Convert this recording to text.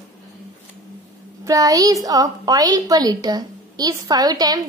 Price of oil per liter is 5 times.